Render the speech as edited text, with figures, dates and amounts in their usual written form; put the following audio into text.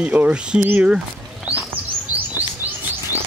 We are here.